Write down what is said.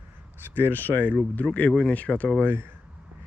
Z pierwszej lub drugiej wojny światowej.